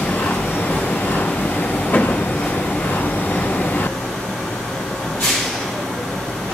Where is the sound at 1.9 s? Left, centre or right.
Left.